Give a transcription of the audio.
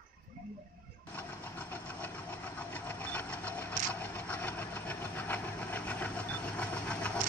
(no speech)